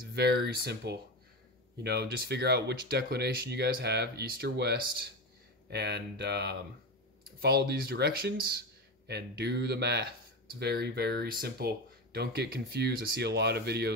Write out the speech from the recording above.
It's very simple. You know, just figure out which declination you guys have, east or west, and follow these directions and do the math. It's very, very simple. Don't get confused. I see a lot of videos.